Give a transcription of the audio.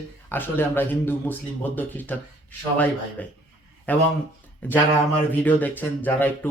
আসলে আমরা হিন্দু, মুসলিম, বৌদ্ধ, খ্রিস্টান সবাই ভাই ভাই। এবং যারা আমার ভিডিও দেখছেন, যারা একটু